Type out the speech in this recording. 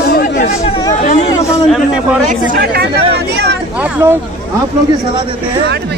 आप लोग ये सलाह देते हैं।